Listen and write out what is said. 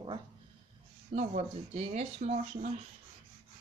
Ну вот здесь можно.